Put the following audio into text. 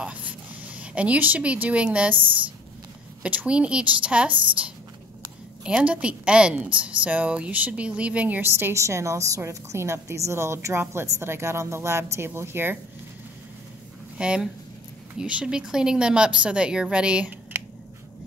Off. And you should be doing this between each test and at the end. So you should be leaving your station. I'll sort of clean up these little droplets that I got on the lab table here. Okay, you should be cleaning them up so that you're ready.